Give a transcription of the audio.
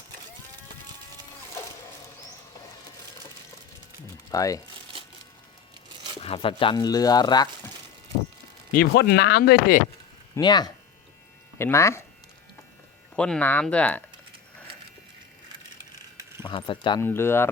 ไป มหัศจรรย์เรือรัก มีพ่นน้ำด้วยสิ เนี่ย เห็นไหม พ่นน้ำด้วย มหัศจรรย์เรือ